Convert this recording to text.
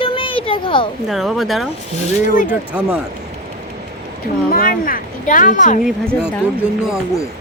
তুমি এটা খাও। দাঁড়াও বাবা, দাঁড়াও। আরে ওটা থামার। আমার না, এটা আমার। এই চিংড়ি ভাজার দাম। না, তোর জন্য আগে।